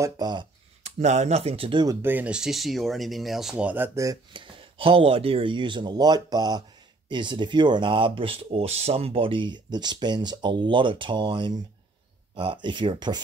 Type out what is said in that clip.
Lightbar. No, nothing to do with being a sissy or anything else like that there. Whole idea of using a light bar is that if you're an arborist or somebody that spends a lot of time, if you're a